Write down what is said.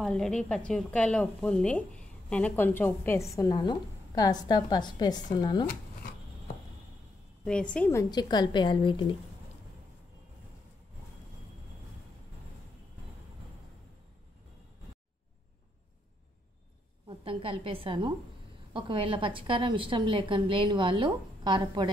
Already పచ్చిమిరపకాయలో ఉప్పు ఉంది, అయినా కొంచెం ఉప్పు వేస్తున్నాను, కాస్త పసుపు వేస్తున్నాను. వేసి మంచిగా కలిపేయాలి వీటిని. మొత్తం కలిపేసాను. ఒకవేళ పచ్చికారం ఇష్టం లేని వాళ్ళు కారపొడి.